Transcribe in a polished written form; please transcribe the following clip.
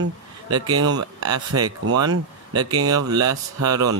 The king of Aphek, 1. The king of Lasharon,